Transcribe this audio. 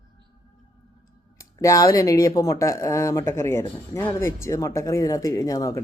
രാവിലെ തന്നെ ഇടിയപ്പം മുട്ടക്കറിയായിരുന്നു. ഞാനത് വെച്ച് മുട്ടക്കറി ഇതിനകത്ത് ഞാൻ നോക്കട്ടെ.